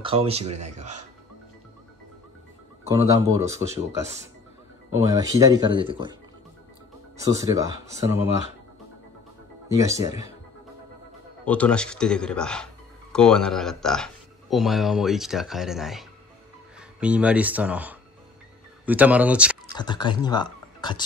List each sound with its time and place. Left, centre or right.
0.0 s speech: centre
2.8 s speech: centre
5.0 s speech: centre
7.2 s speech: centre
9.7 s speech: centre
11.4 s speech: centre
19.8 s speech: centre